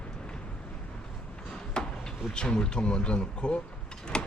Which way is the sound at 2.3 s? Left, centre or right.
Left.